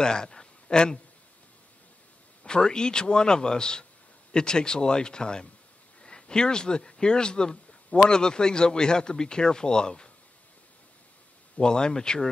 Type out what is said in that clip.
That. And for each one of us, it takes a lifetime. Here's the one of the things that we have to be careful of. While I mature